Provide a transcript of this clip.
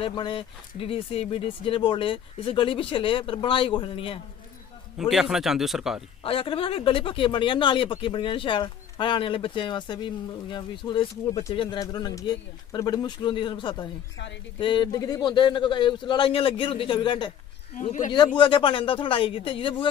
बने, DDC, BDC जि'नें vote ले, इस गली पिच्छे ले, पर बनाई कुसै ने निं ऐ। हून केह् आखना चांह्दे ओ सरकार गी? अस आखने साढ़ी गली पक्की बनी जा, नालियां पक्की बनी जान शैल, साढ़े आने आह्ले बच्चें बास्तै बी, इ'यां बी स्कूल बच्चे बी जंदे न इद्धरों लंघियै, पर बड़ी मुश्कल होंदी सानूं बरसातां च। ते डिग्गी डिग्गी पौंदे न, लड़ाइयां लग्गी रौंह्दियां 24 घैंटे। जेह्दे बूहे अग्गें पानी आंदा, उत्थै लड़ाई कीती, जेह्दे बूहे।